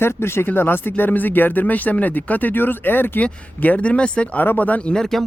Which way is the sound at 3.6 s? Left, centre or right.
Left.